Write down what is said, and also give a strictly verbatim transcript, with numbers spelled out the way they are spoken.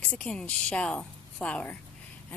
Mexican shell flower.